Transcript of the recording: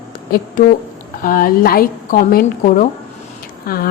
একটু like comment করো।